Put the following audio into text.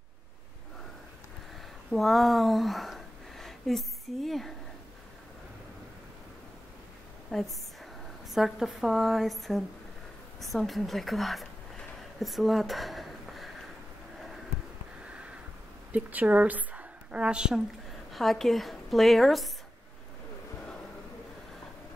Wow, you see, it's certified and something like that. It's a lot. Pictures, Russian hockey players.